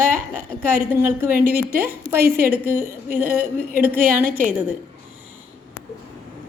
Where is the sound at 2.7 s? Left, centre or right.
Right.